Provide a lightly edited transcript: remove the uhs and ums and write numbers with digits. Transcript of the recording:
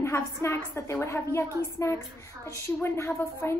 Have snacks, that they would have yucky snacks, that she wouldn't have a friend.